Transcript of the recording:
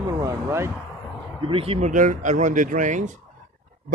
Around, right? You bring him around the drains.